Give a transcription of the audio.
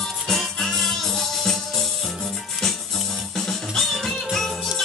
(no speech)